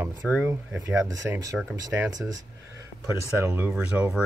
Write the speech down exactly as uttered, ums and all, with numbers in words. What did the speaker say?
Come through. If you have the same circumstances, put a set of louvers over.